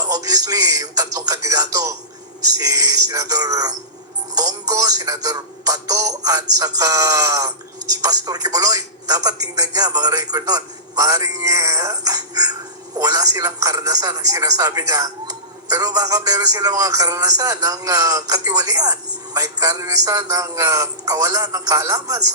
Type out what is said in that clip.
Obviously, yung tatlong kandidato, si Senador Bong Go, Senador Bato, at saka si Pastor Quiboloy. Dapat tingnan niya mga record nun. Maaaring wala silang karanasan ang sinasabi niya. Pero baka meron silang mga karanasan ng katiwalian. May karanasan ng kawalan ng kaalaman.